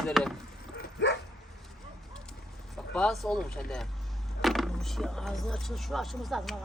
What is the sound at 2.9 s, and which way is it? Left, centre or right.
Speech, centre.